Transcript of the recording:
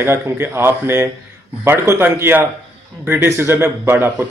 क्योंकि आपने बर्ड को तंग किया, ब्रिटिश सीजन में बर्ड आपको।